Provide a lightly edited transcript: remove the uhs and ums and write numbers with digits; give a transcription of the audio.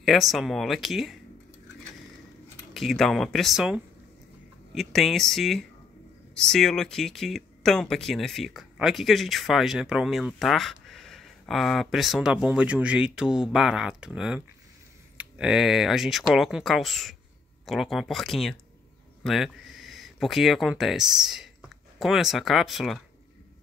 Essa mola aqui, que dá uma pressão, e tem esse selo aqui que tampa aqui, né? Fica. Aí o que que a gente faz, né, para aumentar a pressão da bomba de um jeito barato, né? A gente coloca um calço, coloca uma porquinha, né? Porque o que acontece? Com essa cápsula,